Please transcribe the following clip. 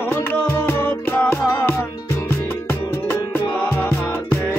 প্রাণ তুমি কোন।